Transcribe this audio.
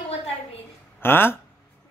What I read. Huh?